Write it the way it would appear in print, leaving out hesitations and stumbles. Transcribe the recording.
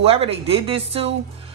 Whoever they did this to,